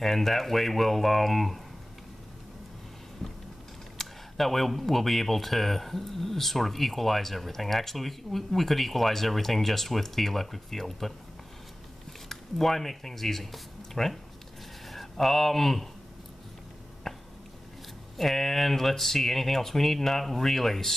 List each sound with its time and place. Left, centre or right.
0.0 s speech: centre
3.2 s a sound: centre
4.0 s speech: centre
12.3 s speech: centre
17.1 s a sound: centre
18.1 s speech: centre